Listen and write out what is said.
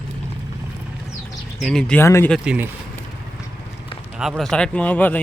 એની ધ્યાન જ હતી નહીં. આપણે સાઈડમાં ઊભા હતા.